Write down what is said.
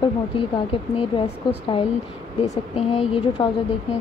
पर मोती लगा के अपने ड्रेस को स्टाइल दे सकते हैं। ये जो ट्राउज़र देख रहे हैं।